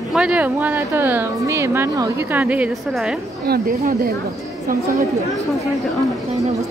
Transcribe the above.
मैले उहाँलाई त मेमानमा हो कि कहाँ देखेँ जस्तो लाग्यो। अँ, धेरै ठाउँ देखेको, सँगसँगै थियो। सँगसँगै थियो, अँ।